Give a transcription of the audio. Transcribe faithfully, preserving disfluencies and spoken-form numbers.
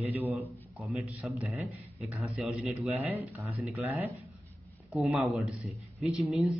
ये जो कॉमेट शब्द है, ये कहाँ से ओरिजिनेट हुआ है, कहाँ से निकला है? कोमा वर्ड से, which means.